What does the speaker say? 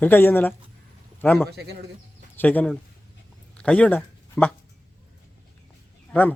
ഒരു കയ്യെന്നല്ല റാമ്പ ഷെയ്ക്കാനുണ്ട് കയ്യുണ്ടാ ബാ റാമ്പ.